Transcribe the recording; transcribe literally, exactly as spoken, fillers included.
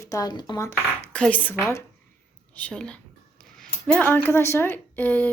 Şeftali, aman kayısı var. Şöyle. Ve arkadaşlar e,